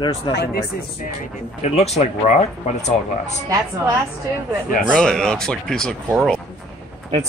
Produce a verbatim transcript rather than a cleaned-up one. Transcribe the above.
There's nothing like this is very different. It looks like rock, but it's all glass. That's glass too? But Yes. Really? It looks like a piece of coral. It's